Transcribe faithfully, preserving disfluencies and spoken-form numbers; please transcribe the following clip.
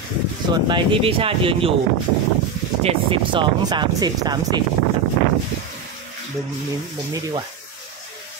ส่วนใบที่พี่ชาติยืนอยู่ เจ็ดสิบสอง สามสิบ สามสิบครับ มุมนี้มุมนี้ดีกว่า